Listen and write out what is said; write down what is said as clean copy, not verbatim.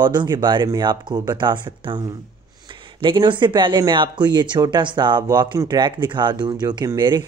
पौधों के बारे में आपको बता सकता हूँ। लेकिन उससे पहले मैं आपको ये छोटा सा वॉकिंग ट्रैक दिखा दूँ जो कि मेरे।